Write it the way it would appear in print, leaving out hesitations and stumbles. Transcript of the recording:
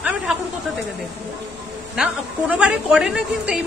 আমি ঠাকুর কোথা থেকে দেখবো? না, কোনোবারে করে না, কিন্তু এই।